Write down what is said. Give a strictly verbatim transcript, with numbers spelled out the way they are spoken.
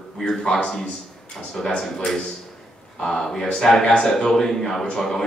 weird proxies, uh, so that's in place. Uh, we have static asset building, uh, which I'll go